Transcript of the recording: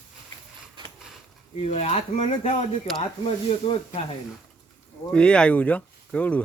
એ હાથમાં નથી આવવા દેતો, હાથમાં ગયો તો જ થાય એને. એ આવ્યું જો, કેવડું.